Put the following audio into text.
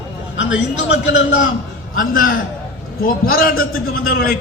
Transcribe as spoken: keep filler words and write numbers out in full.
அந்த இந்து மக்கள் எல்லாம் அந்த போ- போராட்டத்துக்கு வந்தவர்களை.